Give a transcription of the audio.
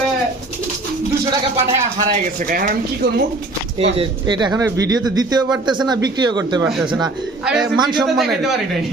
200 টাকা পাঠায় হারায় গেছে, এখন আমি কি করবো? এই যে এটা এখন ভিডিওতে দিতেও পারতেছে না, বিক্রিও করতে পারতেছে না। মান সম্মানের। দেখাইতে পারি নাই।